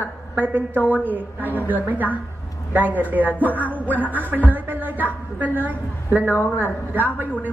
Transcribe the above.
ไปเป็นโจรอีก ได้เงินเดือนไหมจ๊ะ ได้เงินเดือน ว้าวเวลานั้นเป็นเลยเป็นเลยจ้ะเป็นเลย แล้วน้องล่ะ เดี๋ยวเอาไปอยู่ใน